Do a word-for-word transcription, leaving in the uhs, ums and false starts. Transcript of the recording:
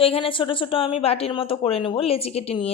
তো এখানে ছোট ছোট আমি বাটির মতো করে নেব, লেচি কেটে নিয়ে।